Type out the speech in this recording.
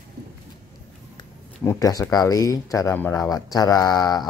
Mudah sekali cara merawat, cara.